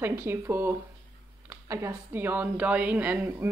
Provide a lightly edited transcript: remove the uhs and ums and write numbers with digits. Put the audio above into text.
Thank you for, I guess, the yarn dyeing and